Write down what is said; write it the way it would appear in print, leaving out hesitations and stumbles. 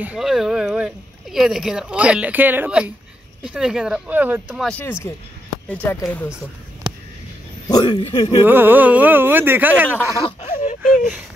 ओए ओए ओए, ये देखे जरा, खेल खेल ना भाई, ये देखे जरा, ओए होए तमाशे इसके, ये चेक करें दोस्तों। ओ, देखा क्या?